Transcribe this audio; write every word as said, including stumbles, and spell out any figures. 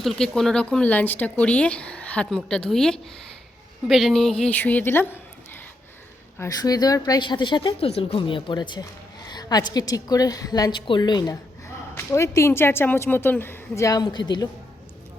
তুলকে কোনো রকম লাঞ্চটা করিয়ে হাত মুখটা ধুইয়ে বেডে নিয়ে গিয়ে শুয়ে দিলাম। আর শুয়ে দেওয়ার প্রায় সাথে সাথে তুলতুল ঘুমিয়ে পড়েছে। আজকে ঠিক করে লাঞ্চ করলোই না, ওই তিন চার চামচ মতন যা মুখে দিল।